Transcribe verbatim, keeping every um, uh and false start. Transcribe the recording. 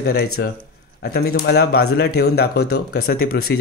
करायचं. आता मी तुम्हाला बाजूला ठेवून दाखवतो कसं ते प्रोसिजर.